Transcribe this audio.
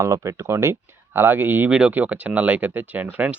ఆన్లో పెట్టుకోండి. అలాగే ఈ వీడియోకి ఒక చిన్న లైక్ అయితే చేయండి ఫ్రెండ్స్.